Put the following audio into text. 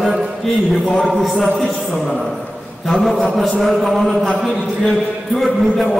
Eng yuqori ko'rsatkich hisoblanadi. Tanlov qatnashchilari tomonidan taqdim etilgan 4000 dan.